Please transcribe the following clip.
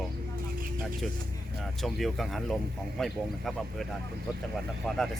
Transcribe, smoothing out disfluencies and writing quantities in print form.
จุด ชมวิวกังหันลมของห้วยบงนะครับอำเภอด่านขุนทดจังหวัดนครราช